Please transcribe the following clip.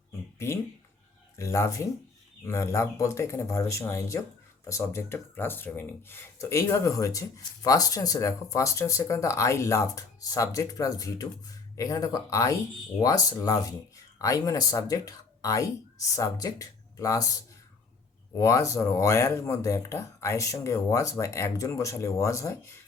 Been loving, লাভ বলতে এখানে ভার্বের সঙ্গে ING plus object plus remaining. তো এইভাবে হয়েছে। ফার্স্ট টেন্সে দেখো, ফার্স্ট টেন্সে এখানে I loved, subject plus V2। এখানে দেখো, I was loving, I মানে subject, I subject plus was or ওয়ারের মধ্যে একটা, আয়ের সঙ্গে ওয়াজ বা একজন বসালে ওয়াজ হয়।